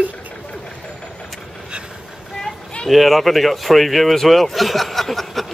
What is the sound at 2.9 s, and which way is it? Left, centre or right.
Speech, centre.